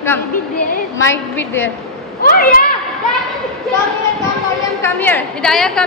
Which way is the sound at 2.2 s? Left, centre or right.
Left.